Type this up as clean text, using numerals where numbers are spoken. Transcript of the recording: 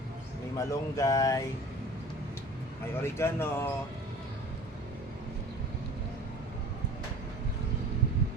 May malunggay, may oregano.